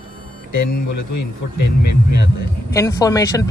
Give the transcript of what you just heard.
10 बोले तो इंफोटेनमेंट में आता है। इंफॉर्मेशन।